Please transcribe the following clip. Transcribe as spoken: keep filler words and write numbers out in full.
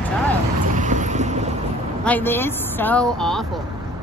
Child. Like, this is so awful.